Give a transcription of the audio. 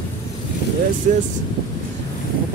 Yes.